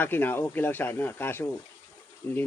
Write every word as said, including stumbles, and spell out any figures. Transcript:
Makina, okay lang sana. Kaso, hindi.